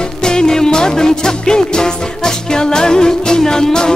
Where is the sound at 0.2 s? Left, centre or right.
Centre.